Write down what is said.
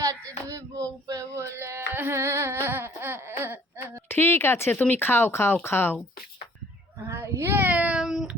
তুমি বকবে বলে। ঠিক আছে, তুমি খাও খাও খাও। ইয়ে।